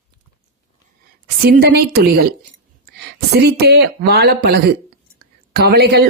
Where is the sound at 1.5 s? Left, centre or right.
Right.